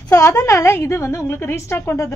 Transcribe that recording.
So அதனால இது வந்து உங்களுக்கு ரீஸ்டாக் கொண்டு.